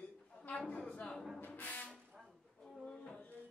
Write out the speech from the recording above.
Akíọ̀sà.